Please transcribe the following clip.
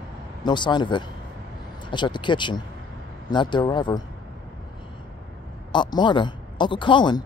No sign of it. I checked the kitchen. Not there either. Aunt Marta, Uncle Colin.